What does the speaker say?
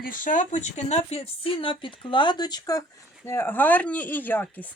Шапочки всі на підкладочках, гарні і якісні.